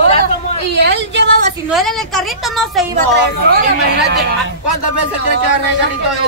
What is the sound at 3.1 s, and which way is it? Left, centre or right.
Speech, right.